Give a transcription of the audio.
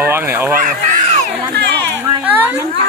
Hoang này, ao hoang này.